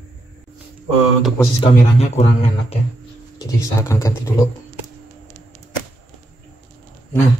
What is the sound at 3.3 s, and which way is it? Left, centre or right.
Speech, centre.